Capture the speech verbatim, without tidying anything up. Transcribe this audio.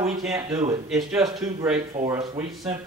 We can't do it. It's just too great for us. We simply